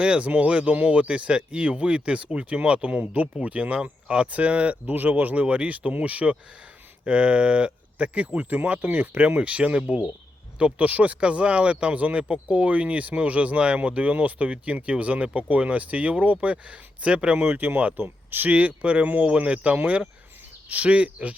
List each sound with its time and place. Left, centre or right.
0.0 s speech: right
17.4 s speech: right
18.5 s speech: right